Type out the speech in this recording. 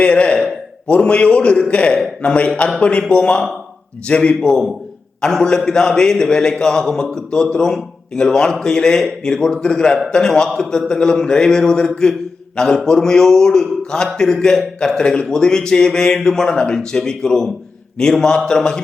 பொறுமையோடு இருக்க நம்மை அர்ப்பணிப்போமா? ஜெபிப்போம். அன்புள்ள பிதாவே, இந்த வேலைக்காக உமக்கு தோத்திரம். எங்கள் வாழ்க்கையிலே நீர் கொடுத்திருக்கிற அத்தனை வாக்குத்தத்தங்களும் நிறைவேறுவதற்கு நாங்கள் பொறுமையோடு காத்திருக்க கர்த்தர் எங்களுக்கு உதவி செய்ய வேண்டுமென நாங்கள் ஜெபிக்கிறோம். நீர் மாத்திரம்.